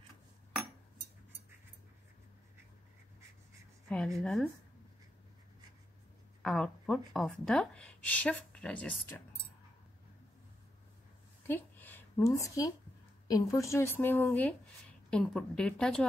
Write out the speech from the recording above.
Parallel output of the shift register. ठीक, means कि input जो इसमें होंगे, इनपुट डेटा जो।